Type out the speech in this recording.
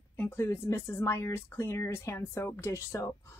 Includes Mrs. Meyer's cleaners, hand soap, dish soap.